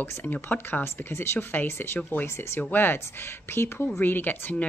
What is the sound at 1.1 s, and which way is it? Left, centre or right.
A woman's voice, left.